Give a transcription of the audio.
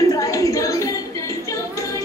Drive इधर।